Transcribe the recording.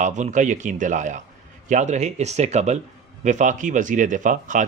तआवुन का यकीन दिलाया। याद रहे, इससे कबल वफाकी वज़ीर दिफा।